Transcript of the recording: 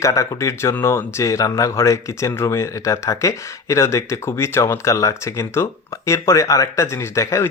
কাটাকুটির জন্য যে রান্নাঘরে কিচেন রুমে এটা থাকে, এটাও দেখতে খুবই চমৎকার লাগছে কিন্তু। এরপরে আর একটা জিনিস দেখায়, ওই।